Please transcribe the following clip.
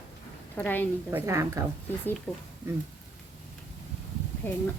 เท่าไรนี่ ไปถามเขา 40ปุ๊ อืม แพงเนาะ